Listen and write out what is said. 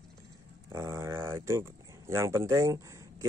Nah, itu yang penting.